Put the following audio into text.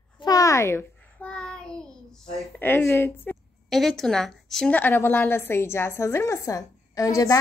Five. Five. Evet. Evet Tuna. Şimdi arabalarla sayacağız. Hazır mısın? Önce ben.